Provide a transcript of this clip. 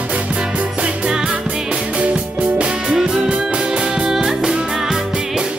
Sweet nothing. Ooh, sweet nothing.